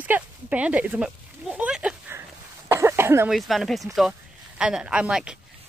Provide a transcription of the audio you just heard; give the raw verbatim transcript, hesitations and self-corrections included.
Get Band-Aids. I'm like, what? And then we found a piercing store, and then I'm like,